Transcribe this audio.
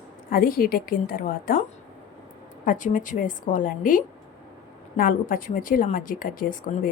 అది హీట్ ఎక్కిన తర్వాత పచ్చిమిర్చి వేసుకోవాలండి. 4 పచ్చిమిర్చి ఇలా మజ్జిగ కట్ చేసుకొని.